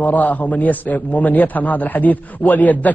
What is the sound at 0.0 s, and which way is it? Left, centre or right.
A man's voice, left.